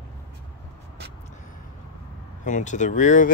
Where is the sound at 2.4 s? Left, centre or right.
Left.